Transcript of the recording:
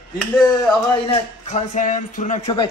Endi og'a, yine konditsionerimiz turini ham ko'paytirdik.